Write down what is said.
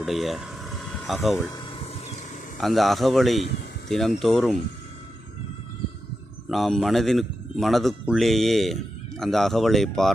உடைய அகவல். அந்த அகவலை தினம்தோறும் நாம் மனதுக்குள்ளேயே அந்த அகவலை.